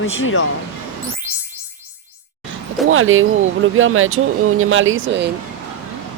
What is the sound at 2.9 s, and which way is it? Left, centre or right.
Speech, right.